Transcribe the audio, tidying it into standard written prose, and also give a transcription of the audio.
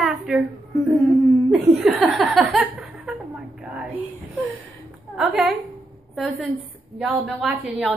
After. Oh my gosh. Okay. So since y'all have been watching, y'all